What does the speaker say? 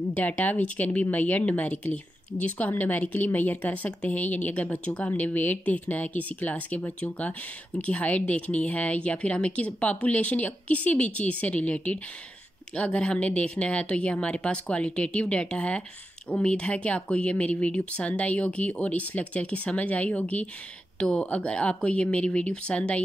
Data which can be measured numerically, जिसको हम numerically major कर सकते हैं। यानी अगर बच्चों का हमने वेट देखना है, किसी क्लास के बच्चों का, उनकी हाइट देखनी है, या फिर हमें किस पॉपुलेशन या किसी भी चीज़ से रिलेटेड अगर हमने देखना है, तो ये हमारे पास क्वालिटेटिव डाटा है। उम्मीद है कि आपको ये मेरी वीडियो पसंद आई होगी और इस लेक्चर की समझ आई होगी। तो अगर आपको ये मेरी वीडियो पसंद आई।